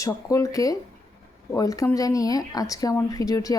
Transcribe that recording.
সকলকে welcome জানিয়ে আজকে আমার ভিডিওটি।